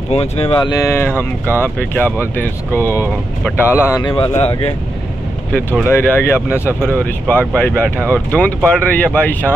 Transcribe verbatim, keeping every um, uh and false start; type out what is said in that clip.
पहुंचने वाले हैं हम कहाँ पे, क्या बोलते हैं इसको, बटाला आने वाला आगे, फिर थोड़ा ही रह गया अपना सफ़र। और इशफाक भाई बैठा है और धुंध पड़ रही है भाई शाम।